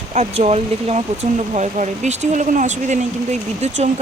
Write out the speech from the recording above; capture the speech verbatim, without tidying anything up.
আর জল দেখলে আমার প্রচণ্ড ভয় করে। বৃষ্টি হলে কোনো অসুবিধা নেই, কিন্তু এই বিদ্যুৎ চমকা।